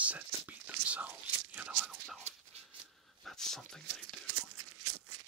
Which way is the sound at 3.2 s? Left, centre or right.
Centre.